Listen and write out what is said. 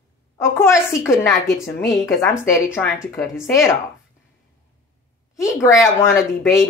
Of course, he could not get to me because I'm steady trying to cut his head off. He grabbed one of the baby